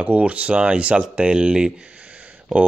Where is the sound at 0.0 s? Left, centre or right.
Right.